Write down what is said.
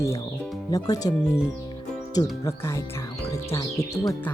ยว แล้วก็จะมี จุดประกายขาวกระจายไปทั่วตา